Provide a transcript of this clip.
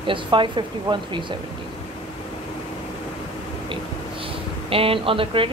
is 551,370. And on the credit